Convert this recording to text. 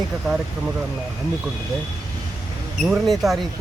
ಅನೇಕ ಕಾರ್ಯಕ್ರಮಗಳನ್ನು ಹಮ್ಮಿಕೊಂಡಿದೆ. 3ನೇ ತಾರೀಕು.